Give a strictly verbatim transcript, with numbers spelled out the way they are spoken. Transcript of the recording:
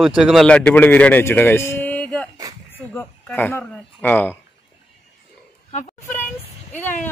ഉച്ചക്ക് നല്ല അടിപൊളി ബിരിയാണി കഴിച്ചിട്ടാ ഗൈസ്. സുഖം കിടന്നുറങ്ങാൻ. ആ. അപ്പൊ ഫ്രണ്ട്സ്, ഇതാണ്.